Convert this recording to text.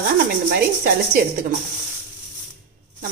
தான் நம்ம இந்த மாதிரி சலிச்சு எடுத்துக்கணும்.